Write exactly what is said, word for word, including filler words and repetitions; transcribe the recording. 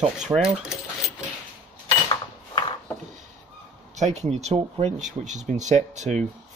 Top shroud. Taking your torque wrench, which has been set to